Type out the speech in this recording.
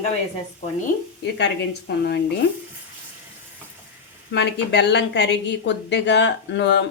వేసేసుకొని ఇది కరిగించుకుందామండి. మనకి బెల్లం కరిగి కొద్దిగా.